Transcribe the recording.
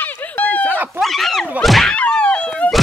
साला पड़ के।